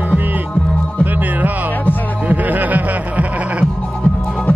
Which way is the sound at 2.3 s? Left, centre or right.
Right.